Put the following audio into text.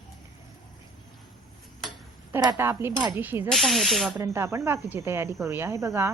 तर आता आपली भाजी शिजत आहे तेव्हापर्यंत आपण बाकीची तयारी करूया. हे बघा.